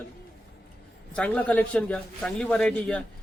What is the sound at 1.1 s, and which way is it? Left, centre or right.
Speech, centre.